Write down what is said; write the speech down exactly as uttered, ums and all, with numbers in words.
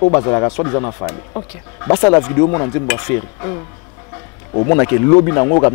Oyo bazalaka soi-disant na Fally, Ok. basala video mona nzembo ya Ferre, Mm. omonaka elobi nango.